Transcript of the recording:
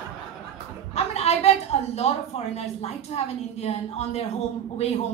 I mean, I bet a lot of foreigners like to have an Indian on their way home.